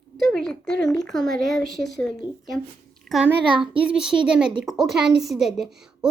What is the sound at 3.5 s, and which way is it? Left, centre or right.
Speech, centre.